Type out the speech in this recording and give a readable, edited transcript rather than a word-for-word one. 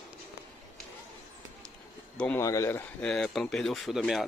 Vamos lá, galera, para não perder o fio da meada.